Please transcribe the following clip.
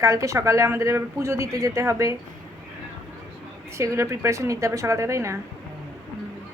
কালকে সকালে আমাদের এবার পুজো দিতে যেতে হবে, সেগুলোর প্রিপারেশন নিতে হবে সকাল থেকে, তাই না?